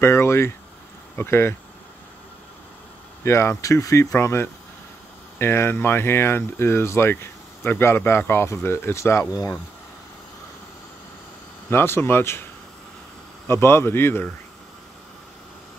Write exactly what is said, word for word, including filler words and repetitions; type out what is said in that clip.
Barely. Okay. Yeah, I'm two feet from it, and my hand is like, I've got to back off of it. It's that warm. Not so much above it either.